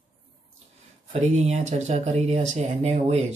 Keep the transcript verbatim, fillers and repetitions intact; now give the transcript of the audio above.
ફરીથી અહીંયા ચર્ચા કરી રહ્યા છે N A O H.